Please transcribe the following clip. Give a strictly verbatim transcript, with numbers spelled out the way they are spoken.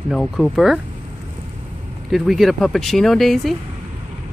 No, Cooper. Did we get a puppuccino daisy?